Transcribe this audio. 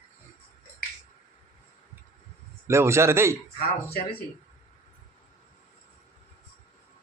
लय हुशार आहे ते. हा, हुशारच आहे.